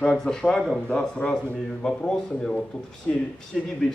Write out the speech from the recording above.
Шаг за шагом, да, с разными вопросами. Вот тут все виды.